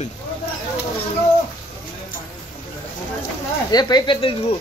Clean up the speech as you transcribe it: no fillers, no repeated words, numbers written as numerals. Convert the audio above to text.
ଏ pipe ಎತ್ತು.